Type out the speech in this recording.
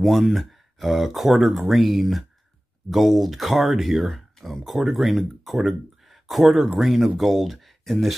One quarter grain gold card here, quarter grain of gold in this.